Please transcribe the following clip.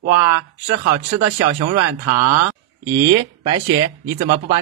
哇，是好吃的小熊软糖。咦，白雪，你怎么不把？